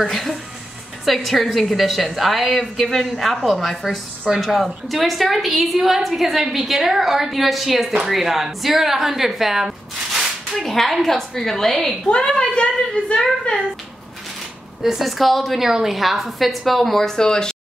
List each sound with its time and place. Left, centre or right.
0.1 s a woman's voice: centre
12.3 s a woman's voice: centre
14.8 s speech: centre